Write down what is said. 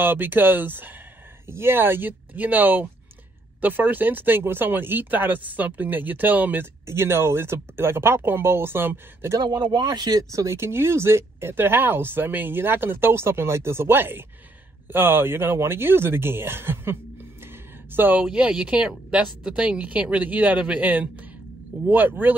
Because, yeah, you know, the first instinct when someone eats out of something that you tell them is, you know, it's like a popcorn bowl or something, they're going to want to wash it so they can use it at their house. I mean, you're not going to throw something like this away. You're going to want to use it again. So, yeah, you can't, that's the thing. You can't really eat out of it. And what really